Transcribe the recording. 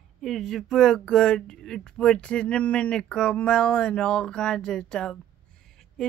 It's real good. It's with cinnamon and caramel and all kinds of stuff.